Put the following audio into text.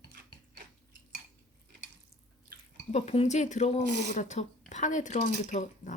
오빠 봉지에 들어간 거보다 더 판에 들어간 게 더 나아.